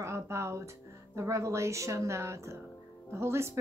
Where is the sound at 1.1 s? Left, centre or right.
Right.